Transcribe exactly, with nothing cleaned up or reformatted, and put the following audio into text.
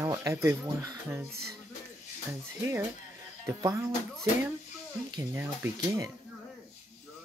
Now everyone is, is here. The final exam can now begin.